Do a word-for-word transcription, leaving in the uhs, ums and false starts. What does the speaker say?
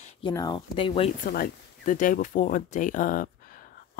You know, they wait till like the day before or the day of.